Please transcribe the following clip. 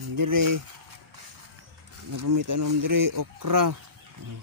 Dire napamitanom dire okra.